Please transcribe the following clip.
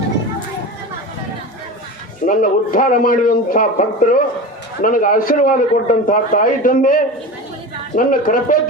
ನನ್ನ ಉದ್ಧಾರ ಮಾಡಿದಂತಹ ಭಕ್ತರು, ನನಗೆ ಆಶೀರ್ವಾದ ಕೊಟ್ಟಂತಹ ತಾಯಿ ತಂದೆ, ನನ್ನ ಕೃಪೆ.